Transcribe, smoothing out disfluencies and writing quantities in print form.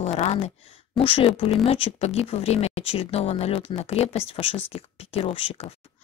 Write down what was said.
раны. Муж ее, пулеметчик, погиб во время очередного налета на крепость фашистских пикировщиков.